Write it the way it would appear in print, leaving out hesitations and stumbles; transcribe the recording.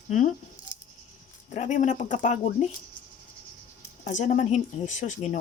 Grabe man na pagkapagod ni. Asa naman hin Jesus Ginoo.